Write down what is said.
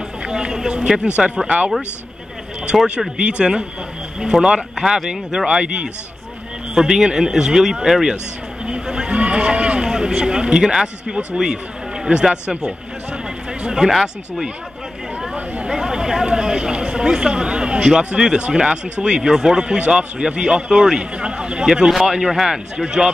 Kept inside for hours, tortured, beaten for not having their IDs, for being in Israeli areas. You can ask these people to leave. It is that simple. You can ask them to leave. You don't have to do this. You can ask them to leave. You're a border police officer. You have the authority. You have the law in your hands. Your job.